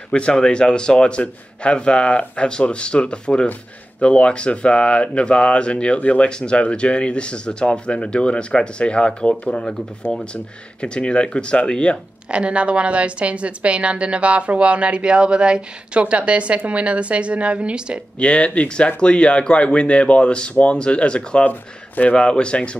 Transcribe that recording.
With some of these other sides that have sort of stood at the foot of the likes of Navarre's and the Alexans over the journey, this is the time for them to do it, and it's great to see Harcourt put on a good performance and continue that good start of the year. And another one of those teams that's been under Navarre for a while, Natty Bialba, they chalked up their second win of the season over Newstead. Yeah, exactly. Great win there by the Swans as a club. We're seeing some